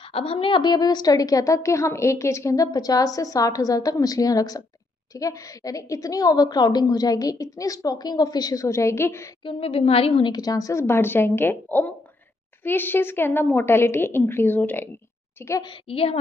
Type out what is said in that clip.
अब हमने अभी अभी स्टडी किया था कि हम एक केज के अंदर 50 से 60 हज़ार तक मछलियाँ रख सकते हैं, ठीक है। यानी इतनी ओवर क्राउडिंग हो जाएगी, इतनी stocking of fishes हो जाएगी कि उनमें बीमारी होने के चांसेस बढ़ जाएंगे और फिशेस के अंदर मोर्टेलिटी इंक्रीज हो जाएगी, ठीक है। ये हमारे।